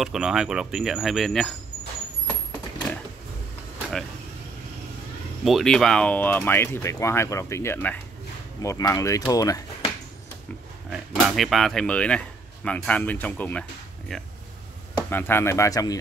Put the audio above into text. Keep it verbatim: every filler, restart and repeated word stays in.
Của nó hai quả lọc tĩnh điện hai bên nhé. Đấy. Bụi đi vào máy thì phải qua hai quả lọc tĩnh điện này, một màng lưới thô này. Đấy, màng HEPA thay mới này, màng than bên trong cùng này. Đấy. Màng than này ba trăm nghìn.